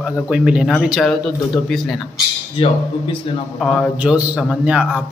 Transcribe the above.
अगर कोई भी लेना भी चाहे तो दो दो पीस लेना। जी हाँ, 2 पीस लेना पड़ता। और जो सामान्य आप।